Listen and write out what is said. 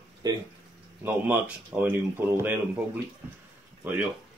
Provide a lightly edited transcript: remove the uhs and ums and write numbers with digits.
Yeah, not much. I won't even put all that in probably. But yeah.